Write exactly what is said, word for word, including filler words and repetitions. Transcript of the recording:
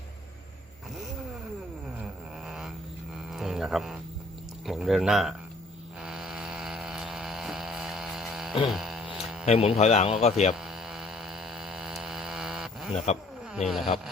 นี่นะครับ หมุนเดินหน้า ให้หมุนถอยหลังแล้วก็เสียบ นะครับ นี่นะครับ